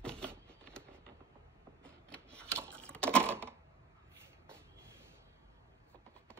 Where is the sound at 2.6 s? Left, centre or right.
Centre.